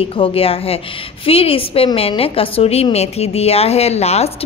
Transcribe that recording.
हो गया है। फिर इस पे मैंने कसूरी मेथी दिया है लास्ट।